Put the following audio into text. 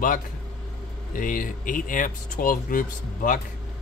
Buck, a 8 amps, 12 groups buck.